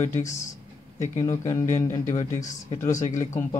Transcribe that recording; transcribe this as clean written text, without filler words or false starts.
Antibiotics, echinocandin antibiotics, heterocyclic compound.